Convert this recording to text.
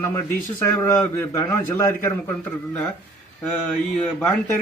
ನಮ್ಮ DC ಸಾಹೇಬರ, ಬೆಳಗಾವಿ ಜಿಲ್ಲಾಧಿಕಾರಿ ಮುಖಾಂತರದಿಂದ ಈ ಬಾಣಂತಿಯರಿಗೆ.